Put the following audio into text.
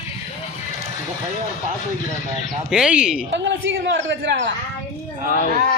இந்த பையன் ஒரு பாட்டு வைக்கிறான்டா. ஏய். உங்களை சீக்கிரமா வரது வச்சுக்கிறாங்களா?